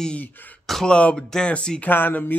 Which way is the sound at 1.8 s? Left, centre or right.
Left.